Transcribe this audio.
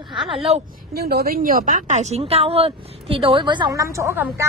Khá là lâu, nhưng đối với nhiều bác tài chính cao hơn thì đối với dòng 5 chỗ gầm cao.